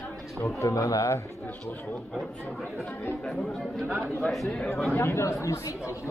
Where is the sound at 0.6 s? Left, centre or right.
Left.